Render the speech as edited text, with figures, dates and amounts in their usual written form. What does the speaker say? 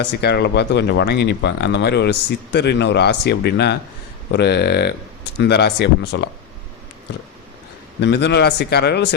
ராசிக்காரர்களை பார்த்து கொஞ்சம் வணங்கி நிற்பாங்க. அந்த மாதிரி ஒரு சித்தரின் ஒரு ராசி அப்படின்னா ஒரு இந்த ராசி அப்படின்னு சொல்லலாம். இந்த மிதுன ராசிக்காரர்கள்.